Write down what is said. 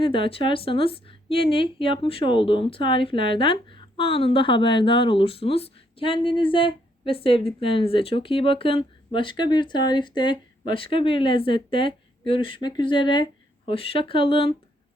De açarsanız yeni yapmış olduğum tariflerden anında haberdar olursunuz. Kendinize ve sevdiklerinize çok iyi bakın. Başka bir tarifte, başka bir lezzette görüşmek üzere. Hoşça kalın.